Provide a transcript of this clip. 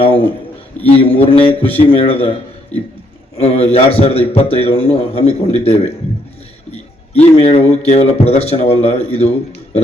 ನಾವು ಈ ಮೂರನೇ ಕೃಷಿ ಮೇಳದ 2025ನ್ನು ಹಮ್ಮಿಕೊಂಡಿದ್ದೇವೆ. ಈ ಮೇಳವು ಕೇವಲ ಪ್ರದರ್ಶನವಲ್ಲ, ಇದು.